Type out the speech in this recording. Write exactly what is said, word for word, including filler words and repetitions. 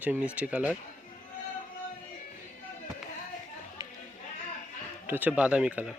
হচ্ছে মিষ্টি কালার, এটা হচ্ছে বাদামি কালার।